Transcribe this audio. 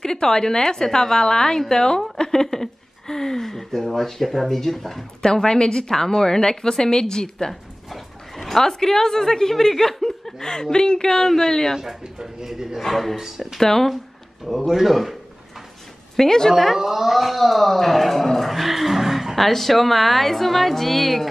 Escritório, né? Você tava lá, então. Então eu acho que é pra meditar. Então vai meditar, amor. Onde é que você medita? Ó as crianças aqui brigando, brincando ali, ó. Deixar aqui pra mim ele minhas bagunças. Então. Ô, gordo. Vem ajudar. Oh! Achou mais uma dica.